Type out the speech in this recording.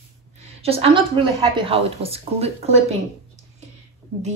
Just, I'm not really happy how it was clipping the